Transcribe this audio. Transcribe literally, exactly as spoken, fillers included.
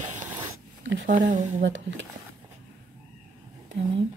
الفرع وبدخل كده. تمام.